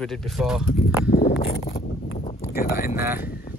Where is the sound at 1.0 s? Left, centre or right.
Left.